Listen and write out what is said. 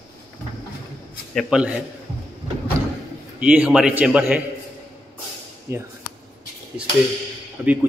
Apple है। ये हमारी चैम्बर है, या इस पर अभी कुछ।